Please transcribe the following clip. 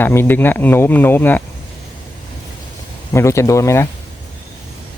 มีดึงนะโน้มโน้มนะ ไม่รู้จะโดนไหมนะ